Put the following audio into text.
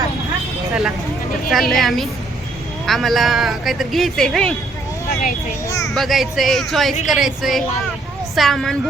चला तर चाललोय आम्ही. आम्हाला काहीतरी घ्यायचंय होय, बघायचंय, चॉईस करायचंय सामान.